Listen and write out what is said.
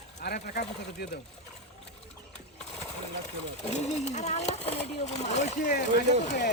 আর একটা কাপড় দিয়ে দাও। আর আল্লাহ রেডি হবো মা।